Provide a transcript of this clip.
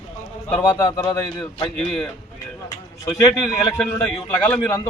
తర్వాత ఇది సొసైటీ ఎలక్షన్లు ఉన్నాయి. ఇట్లా మీరు అందరూ.